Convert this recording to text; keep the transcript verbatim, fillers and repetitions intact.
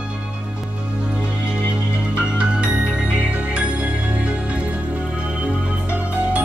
(no speech)